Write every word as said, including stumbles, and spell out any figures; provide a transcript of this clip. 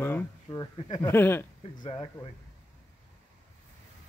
Moon. Sure. Exactly.